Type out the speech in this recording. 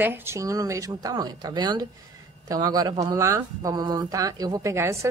Certinho no mesmo tamanho, tá vendo? Então, agora vamos lá, vamos montar. Eu vou pegar essa